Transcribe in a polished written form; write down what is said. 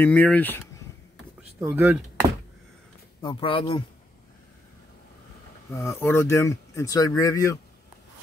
Mirrors, still good, no problem. Auto dim inside rear view.